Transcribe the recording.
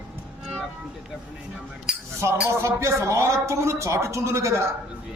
సర్వసభ్య సమానత్వమును చాటుచుండును కదా.